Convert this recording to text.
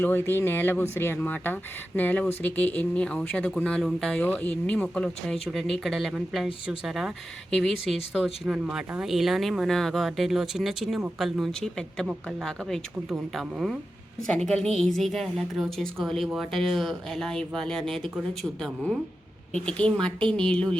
ఇది నేల ఉసిరి అనమాట. నేల ఉసిరికి ఎన్ని ఔషధ గుణాలు ఉంటాయో, ఎన్ని మొక్కలు వచ్చాయో చూడండి. ఇక్కడ లెమన్ ప్లాంట్స్ చూసారా, ఇవి సీడ్స్తో వచ్చినవి అనమాట. ఇలానే మన గార్డెన్లో చిన్న చిన్న మొక్కల నుంచి పెద్ద మొక్కల్లాగా పెంచుకుంటూ ఉంటాము. శనగల్ని ఈజీగా ఎలా గ్రో చేసుకోవాలి, వాటర్ ఎలా ఇవ్వాలి అనేది కూడా చూద్దాము. వీటికి మట్టి నీళ్లు.